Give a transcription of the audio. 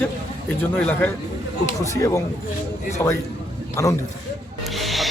এর জন্য এলাকায় খুব খুশি এবং সবাই আনন্দিত।